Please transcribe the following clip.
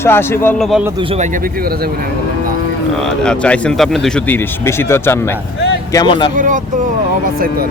180 বললো, 200 বাইকে বিক্রি করা যাবে না, আমি বললাম না। চাইছেন তো আপনি 230, বেশি তো চান নাই। কেমন? করে অত অবাক চাইতো।